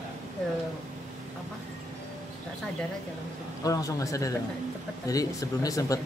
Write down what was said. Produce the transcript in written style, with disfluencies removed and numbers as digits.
Apa? Nggak sadar aja langsung. Oh, langsung nggak sadar ya? Cepet. Jadi sebelumnya sempat.